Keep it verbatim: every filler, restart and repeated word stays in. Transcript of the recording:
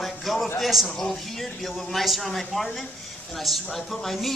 Let go of this and hold here to be a little nicer on my partner. And I, I put my knee.